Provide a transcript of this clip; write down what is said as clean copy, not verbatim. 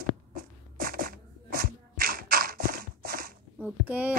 Okay.